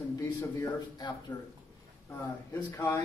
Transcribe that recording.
And beasts of the earth after his kind.